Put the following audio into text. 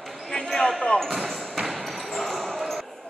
Pięknie o to.